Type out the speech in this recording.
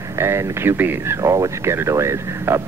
and QBs, all with scatter delays.